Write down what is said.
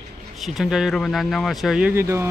시청자 여러분 안녕하세요. 여기도.